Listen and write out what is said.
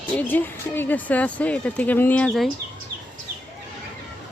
এই যে এই গাছে আছে, এটা থেকে আমি নিয়ে যাই।